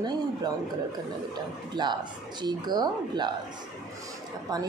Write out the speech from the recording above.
यहाँ brown colour करना बेटा। ग्लास, जी ग ग्लास। अब पानी।